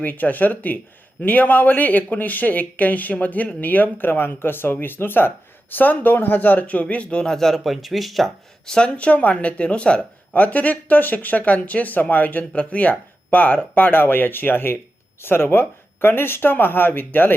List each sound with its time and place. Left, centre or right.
0.0 s speech: left
7.3 s speech: centre; by 17.3 s left